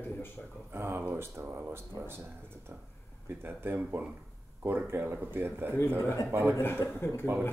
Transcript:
Jossain kohtaa. Loistavaa, loistavaa. Se pitää tempon korkealla, kun tietää, että on palkinto.